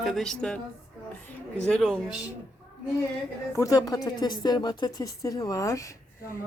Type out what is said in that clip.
Arkadaşlar, güzel olmuş. Burada patatesleri var.